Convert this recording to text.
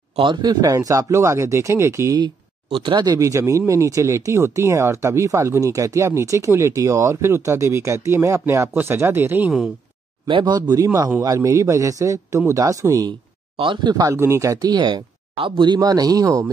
और फिर फ्रेंड्स आप लोग आगे देखेंगे कि उत्तरा देवी जमीन में नीचे लेटी होती हैं और तभी फाल्गुनी कहती है आप नीचे क्यों लेटी हो। और फिर उत्तरा देवी कहती है मैं अपने आप को सजा दे रही हूँ, मैं बहुत बुरी माँ हूँ और मेरी वजह से तुम उदास हुई। और फिर फाल्गुनी कहती है आप बुरी माँ नहीं हो।